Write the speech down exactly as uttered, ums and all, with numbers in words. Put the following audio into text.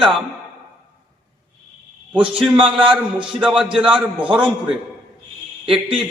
পশ্চিমবাংলার মুর্শিদাবাদ জেলার বহরমপুরের একটি।